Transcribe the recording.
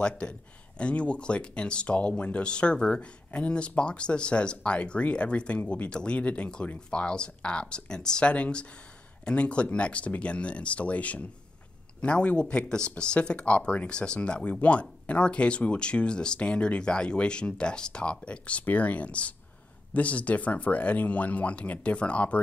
Selected, and then you will click Install Windows Server, and in this box that says I agree, everything will be deleted, including files, apps, and settings, and then click Next to begin the installation. Now we will pick the specific operating system that we want. In our case, we will choose the standard evaluation desktop experience. This is different for anyone wanting a different operating